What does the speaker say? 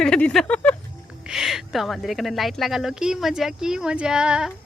টাকা দিতাম। তো আমাদের এখানে লাইট লাগালো, কি মজা কি মজা।